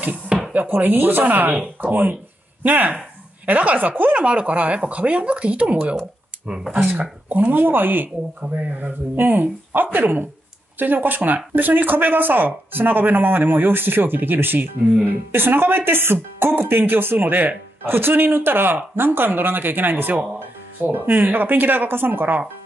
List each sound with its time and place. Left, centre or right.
0.0 s chopping: right
0.7 s speech: right
4.3 s speech: right
7.0 s speech: right
8.4 s speech: right
17.3 s speech: right
17.8 s speech: right